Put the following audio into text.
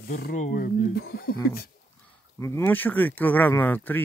Здоровая, блядь. Ну, щука килограмм на 3.